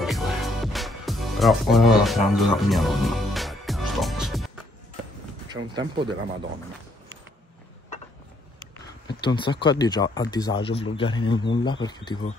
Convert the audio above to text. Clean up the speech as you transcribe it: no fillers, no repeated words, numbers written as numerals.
Però ora vado a pranzo da mia nonna. Stonks. C'è un tempo della Madonna. Metto un sacco a disagio vloggare nel nulla perché tipo.